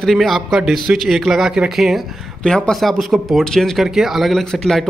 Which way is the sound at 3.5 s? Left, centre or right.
Centre.